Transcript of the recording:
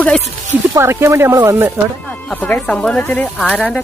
Guys, ഇത് പറിക്കാൻ വേണ്ടി നമ്മൾ വന്ന്. അപ്പൊ ഗൈസ്, സംഭവം എന്ന് വെച്ചാല് ആരാന്റെ